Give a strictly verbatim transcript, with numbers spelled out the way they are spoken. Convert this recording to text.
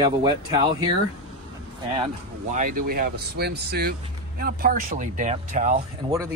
Have a wet towel here. And why do we have a swimsuit and a partially damp towel? And what are the